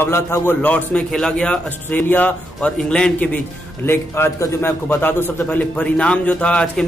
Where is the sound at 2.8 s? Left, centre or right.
Centre.